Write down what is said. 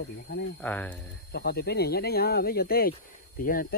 Rau qhov tias peb niam nyob deb nyob peb yuav teb, tim teb.